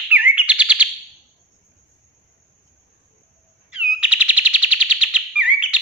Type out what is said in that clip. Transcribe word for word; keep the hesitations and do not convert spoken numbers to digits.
(no speech)